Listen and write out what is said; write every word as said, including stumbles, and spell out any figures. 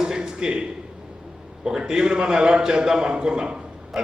డిస్ట్రిక్ట్స్కి ఒక టీంని మనం అలాట్ చేద్దాం అనుకున్నాం.